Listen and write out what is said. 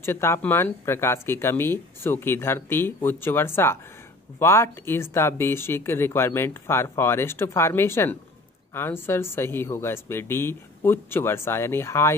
उच्च तापमान, प्रकाश की कमी, सूखी धरती, उच्च वर्षा। What is the basic requirement for forest formation? Answer सही होगा इसमें डी, उच्च वर्षा यानी हाई।